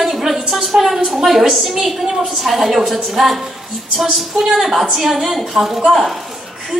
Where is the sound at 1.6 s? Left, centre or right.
Centre.